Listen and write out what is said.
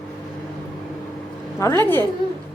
ভালো লাগছে?